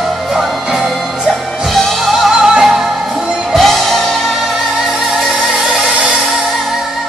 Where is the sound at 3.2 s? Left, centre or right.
Centre.